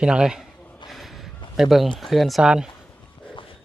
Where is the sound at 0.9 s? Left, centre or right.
Centre.